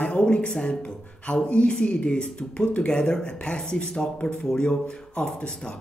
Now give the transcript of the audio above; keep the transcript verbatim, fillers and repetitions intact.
My own example, how easy it is to put together a passive stock portfolio of the stock.